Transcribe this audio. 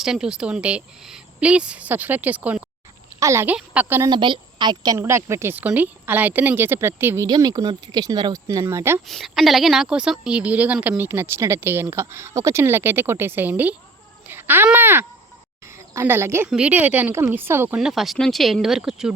Time చూస్తూ ఉంటే please subscribe చేసుకోండి. అలాగే పక్కనున్న బెల్ ఐకాన్ కూడా యాక్టివేట్ చేసుకోండి. అలా అయితే నేను చేసే ప్రతి వీడియో మీకు నోటిఫికేషన్ ద్వారా వస్తుందన్నమాట. అండ్ అలాగే నా కోసం ఈ వీడియో కనుక మీకు నచ్చినట్టయితే కనుక ఒక చిన్న లైక్ అయితే కొట్టేసేయండి. అమ్మా! అండ్ అలాగే వీడియో అయితే కనుక మిస్ అవ్వకుండా ఫస్ట్ నుంచి ఎండ్ వరకు.